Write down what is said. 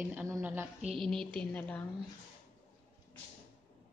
Ano na lang, iinitin na lang.